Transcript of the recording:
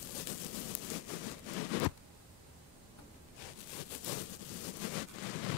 (no speech)